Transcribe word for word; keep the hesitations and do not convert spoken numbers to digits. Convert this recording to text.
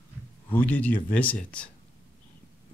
Who did you visit?